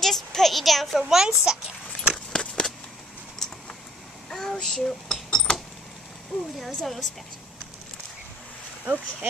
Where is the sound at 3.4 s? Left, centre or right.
Centre.